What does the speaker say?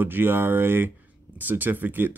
GRA certificate.